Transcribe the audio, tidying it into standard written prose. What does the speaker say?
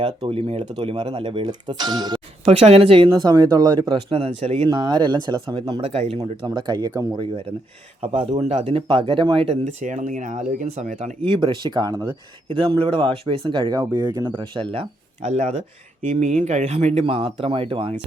തൊലി മേളത്തെ തൊലി മാറി നല്ല വെളുത്ത സ്കിൻ വരും. പക്ഷേ അങ്ങനെ ചെയ്യുന്ന സമയത്തുള്ള ഒരു പ്രശ്നം എന്താണെന്ന് വെച്ചാൽ ഈ നാരെല്ലാം ചില സമയത്ത് നമ്മുടെ കയ്യിലും കൊണ്ടിട്ട് നമ്മുടെ കൈയൊക്കെ മുറിയുമായിരുന്നു. അപ്പോൾ അതുകൊണ്ട് അതിന് പകരമായിട്ട് എന്ത് ചെയ്യണമെന്ന് ഇങ്ങനെ ആലോചിക്കുന്ന സമയത്താണ് ഈ ബ്രഷ് കാണുന്നത്. ഇത് നമ്മളിവിടെ വാഷ് ബേസും കഴുകാൻ ഉപയോഗിക്കുന്ന ബ്രഷല്ല, അല്ലാതെ ഈ മീൻ കഴുകാൻ വേണ്ടി മാത്രമായിട്ട് വാങ്ങിച്ച.